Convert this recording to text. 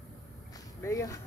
Đi.